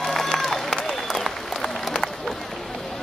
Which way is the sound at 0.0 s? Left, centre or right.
Centre.